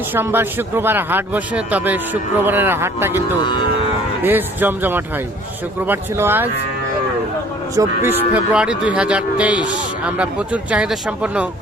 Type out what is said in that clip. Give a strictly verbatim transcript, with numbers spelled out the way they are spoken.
সোমবার শুক্রবার হাট বসে, তবে শুক্রবারের হাটটা কিন্তু বেশ জমজমাট হয়। শুক্রবার ছিল আজ চব্বিশ ফেব্রুয়ারি দুই হাজার তেইশ। আমরা প্রচুর চাহিদা সম্পন্ন।